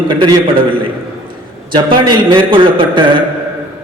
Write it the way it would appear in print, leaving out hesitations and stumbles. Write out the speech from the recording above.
கண்டறியப்படவில்லை. ஜப்பானில் மேற்கொள்ளப்பட்ட